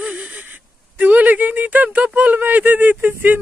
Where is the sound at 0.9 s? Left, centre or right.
Right.